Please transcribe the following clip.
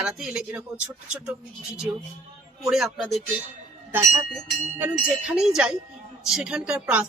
বেড়াতে এলে এরকম ছোট্ট ছোট্ট ভিডিও করে আপনাদেরকে দেখাতে, কারণ যেখানেই যাই সেখানকার।